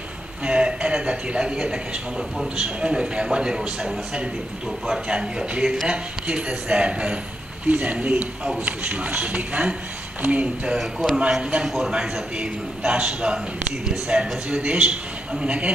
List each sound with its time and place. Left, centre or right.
0.5 s a man's voice: centre
10.8 s a man's voice: centre; by 15.7 s right